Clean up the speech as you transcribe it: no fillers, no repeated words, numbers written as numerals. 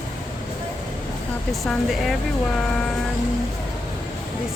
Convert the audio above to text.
Happy Sunday, everyone. This